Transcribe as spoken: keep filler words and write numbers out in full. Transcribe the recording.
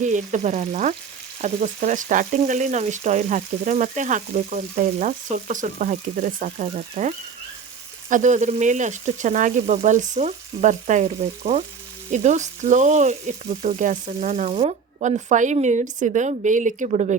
ಎದ್ದು ಬರಲ್ಲ. ಅದಕ್ಕೋಸ್ಕರ ಸ್ಟಾರ್ಟಿಂಗಲ್ಲಿ ನಾವು ಇಷ್ಟು ಆಯಿಲ್ ಹಾಕಿದರೆ ಮತ್ತೆ ಹಾಕಬೇಕು ಅಂತ ಇಲ್ಲ, ಸ್ವಲ್ಪ ಸ್ವಲ್ಪ ಹಾಕಿದರೆ ಸಾಕಾಗತ್ತೆ. ಅದು ಅದ್ರ ಮೇಲೆ ಅಷ್ಟು ಚೆನ್ನಾಗಿ ಬಬಲ್ಸು ಬರ್ತಾ ಇರಬೇಕು. ಇದು ಸ್ಲೋ ಇಟ್ಬಿಟ್ಟು ಗ್ಯಾಸನ್ನು ನಾವು ಒಂದು ಫೈವ್ ಮಿನಿಟ್ಸ್ ಇದು ಬೇಯಲಿಕ್ಕೆ ಬಿಡಬೇಕು.